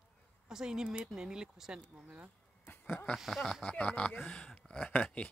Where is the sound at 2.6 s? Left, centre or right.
Left.